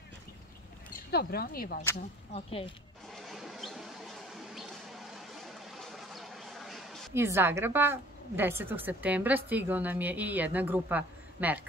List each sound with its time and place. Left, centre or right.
1.1 s speech: left
2.3 s a woman's voice: left
3.2 s a sound: centre
7.2 s a woman's voice: centre